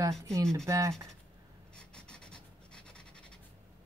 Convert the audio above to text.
Got in the back.